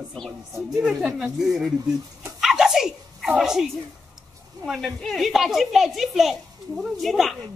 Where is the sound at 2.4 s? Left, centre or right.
Centre.